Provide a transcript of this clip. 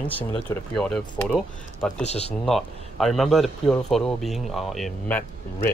Similar to the pre-order photo, but this is not. I remember the pre-order photo being in matte red.